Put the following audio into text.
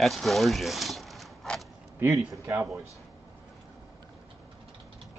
That's gorgeous. Beauty for the Cowboys.